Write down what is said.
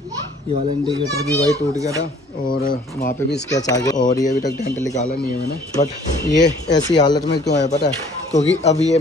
ये वाला इंडिकेटर भी भाई टूट गया था और वहाँ पे भी स्क्रैच आ गया, और ये अभी तक डेंट निकाला नहीं है मैंने। बट ये ऐसी हालत में क्यों है पता है? क्योंकि अब ये।